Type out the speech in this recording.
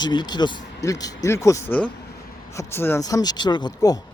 51km 1코스 합쳐서 한 30km를 걷고.